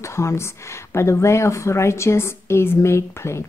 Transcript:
Thorns, but the way of the righteous is made plain.